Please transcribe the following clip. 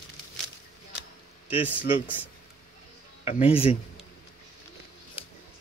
This looks amazing.